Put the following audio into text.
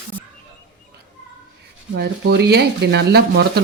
பொரியை இப்படி நல்லா முறத்தில்.